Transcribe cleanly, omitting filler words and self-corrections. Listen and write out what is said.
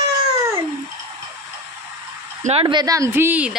Not Vedant, V.